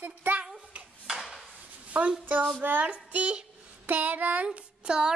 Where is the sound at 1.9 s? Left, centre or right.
Right.